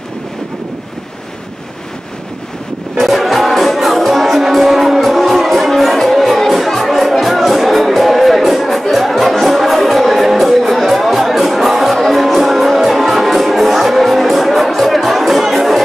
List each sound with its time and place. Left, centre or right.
3.0 s music: centre